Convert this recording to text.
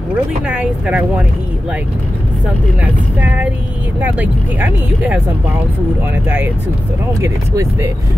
Really nice that I want to eat like something that's fatty. Not like you can, I mean, you can have some bomb food on a diet too, so don't get it twisted.